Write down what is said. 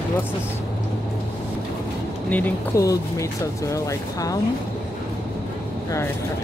Versus needing cold meats as well, like ham. Alright.